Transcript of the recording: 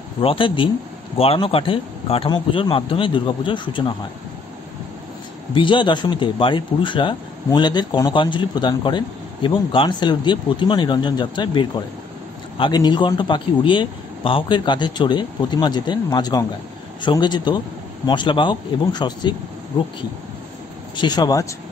রথের দিন গড়ানো কাঠে কাঠামো পুজোর মাধ্যমে দুর্গাপুজোর সূচনা হয়। বিজয়া দশমীতে বাড়ির পুরুষরা মহিলাদের কনকাঞ্জলি প্রদান করেন এবং গান স্যালুট দিয়ে প্রতিমা নিরঞ্জন যাত্রায় বের করেন। আগে নীলকণ্ঠ পাখি উড়িয়ে বাহকের কাঁধে চড়ে প্রতিমা যেতেন মাঝগঙ্গায়, সঙ্গে যেত মশলাবাহক এবং সস্ত্রীক রক্ষী। সেসব আজ।